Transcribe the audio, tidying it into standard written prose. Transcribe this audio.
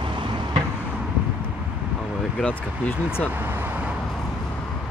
Ovo je gradska knjižnica.